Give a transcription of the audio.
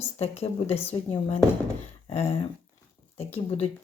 Ось таке буде сьогодні у мене, такі будуть.